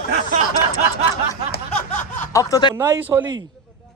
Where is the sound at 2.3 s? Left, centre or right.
Centre.